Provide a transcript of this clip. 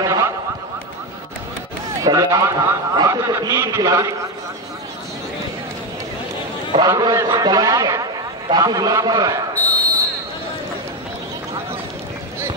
चलिए आप तो तीन खिलाड़ी चले आएंगे, काफी विलंब कर रहे हैं।